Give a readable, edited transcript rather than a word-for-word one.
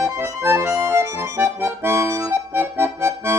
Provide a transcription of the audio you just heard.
(no speech)